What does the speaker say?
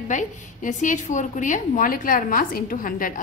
By இந்த CH4க்குரிய molecular mass into 100.